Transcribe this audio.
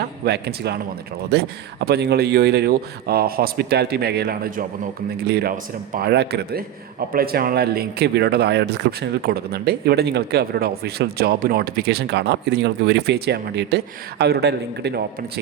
വേക്കൻസികളാണ് വന്നിട്ടുള്ളത്. അപ്പോൾ നിങ്ങൾ UAE-യിലൊരു ഹോസ്പിറ്റാലിറ്റി മേഖലയിലാണ് ജോബ് നോക്കുന്നതെങ്കിൽ ഈ ഒരു അവസരം പാഴാക്കരുത്. അപ്ലൈ ചെയ്യാനുള്ള ലിങ്ക് വീഡിയോയുടെ താഴെ ഡിസ്ക്രിപ്ഷനിൽ കൊടുക്കുന്നുണ്ട്. ഇവിടെ നിങ്ങൾക്ക് അവരുടെ official job notification കാണാം. ഇത് നിങ്ങൾക്ക് വെരിഫൈ ചെയ്യാൻ വേണ്ടിയിട്ട് അവരുടെ ലിങ്ക്ഡിൻ ഓപ്പൺ.